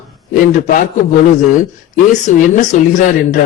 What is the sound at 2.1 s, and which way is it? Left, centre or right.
A man's voice, left.